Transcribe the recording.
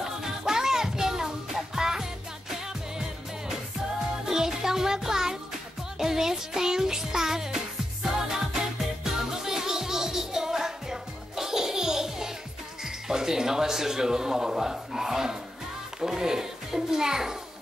Qual é o seu nome, papá? E este é o meu quarto. Eu vejo se tenham gostado. Ó Tim, não vais ser jogador como o papá? Não. Porquê? Não.